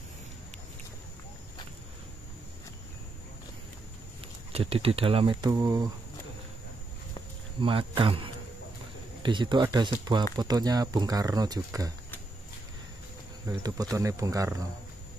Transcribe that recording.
Jadi di dalam itu makam. Di situ ada sebuah fotonya Bung Karno juga. Itu fotonya Bung Karno.